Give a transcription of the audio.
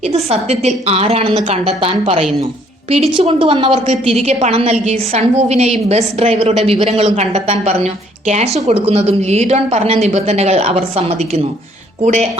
ഇത് സത്യത്തിൽ ആരാണെന്ന് കണ്ടെത്താൻ പറയുന്നു. പിടിച്ചുകൊണ്ടുവന്നവർക്ക് തിരികെ പണം നൽകി സൺവൂവിനെയും ബസ് ഡ്രൈവറുടെ വിവരങ്ങളും കണ്ടെത്താൻ പറഞ്ഞു. ക്യാഷ് കൊടുക്കുന്നതും ലീഡോൺ പറഞ്ഞ നിബന്ധനകൾ അവർ സമ്മതിക്കുന്നു. കൂടെ